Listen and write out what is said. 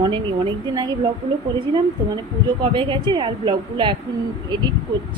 মনে নেই, অনেকদিন আগে ব্লগগুলো করেছিলাম তো, মানে পুজো কবে গেছে আর ব্লগগুলো এখন এডিট করছি।